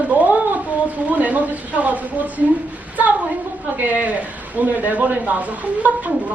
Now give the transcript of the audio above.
너무 또 좋은 에너지 주셔가지고 진짜로 행복하게 오늘 네버랜드 아주 한바탕 놀아.